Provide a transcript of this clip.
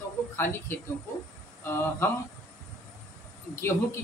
को, खाली खेतों को हम गेहूं की।